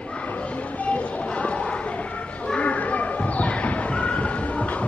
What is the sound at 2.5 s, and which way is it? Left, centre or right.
Basketball bounce, left.